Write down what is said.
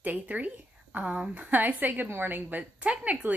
Day 3. I say good morning, but technically